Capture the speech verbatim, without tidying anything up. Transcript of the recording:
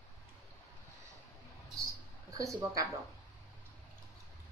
คือสิบ่กลับดอก